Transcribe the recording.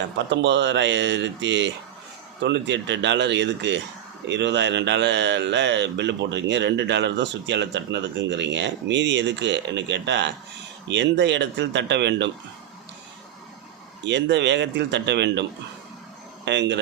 $19,098 எதுக்கு? $20,000 பில்லு போட்டிருக்கீங்க, $2 தான் சுத்தியால் தட்டினதுக்குங்கிறீங்க, மீதி எதுக்குன்னு கேட்டால் எந்த இடத்தில் தட்ட வேண்டும், எந்த வேகத்தில் தட்ட வேண்டும்ங்கிற.